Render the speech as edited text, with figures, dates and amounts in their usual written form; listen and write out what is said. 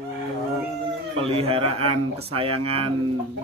Peliharaan kesayangan.